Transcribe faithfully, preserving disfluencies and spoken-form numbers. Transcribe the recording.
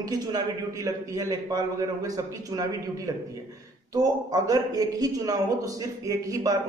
उनकी चुनावी ड्यूटी लगती है, लेखपाल वगैरह हुए, सबकी चुनावी ड्यूटी लगती है। तो अगर एक ही चुनाव हो तो सिर्फ एक ही बार।